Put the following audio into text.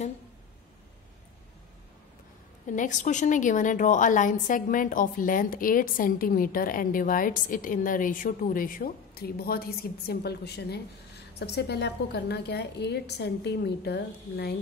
Next question में given है draw a line segment of length 8 centimetre and divides it in the ratio 2:3। बहुत ही simple question है। सबसे पहले आपको करना क्या है, 8 सेंटीमीटर लाइन।